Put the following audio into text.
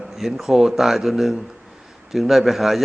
เห็นโคตายตัวหนึ่ง จึงได้ไปหา